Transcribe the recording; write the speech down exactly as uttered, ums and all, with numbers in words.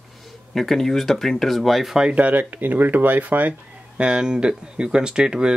You can use the printer's Wi-Fi, direct inbuilt Wi-Fi, and you can straight away.